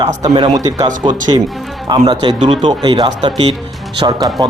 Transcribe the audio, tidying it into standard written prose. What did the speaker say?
রাস্তা মেরামতির কাজ করছে। আমরা চাই দ্রুত এই রাস্তাটির সরকার।